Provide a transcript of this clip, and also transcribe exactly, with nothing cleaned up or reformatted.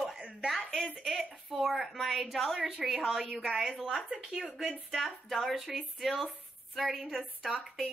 That is it for my Dollar Tree haul, you guys. Lots of cute, good stuff. Dollar Tree still starting to stock things.